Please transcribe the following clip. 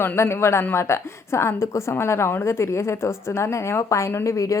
ఉండనివ్వడు అనమాట. సో అందుకోసం అలా రౌండ్గా తిరిగేసి అయితే వస్తున్నారు. నేనేమో పైనుండి వీడియో.